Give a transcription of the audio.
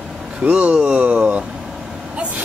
Cool.